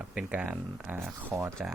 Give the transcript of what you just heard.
เป็นการ call จาก